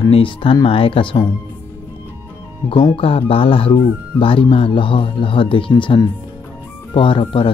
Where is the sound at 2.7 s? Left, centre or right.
Left.